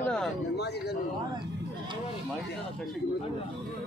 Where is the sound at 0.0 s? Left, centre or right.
Centre.